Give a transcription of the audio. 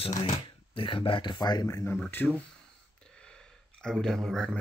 So they come back to fight him in number 2. I would definitely recommend.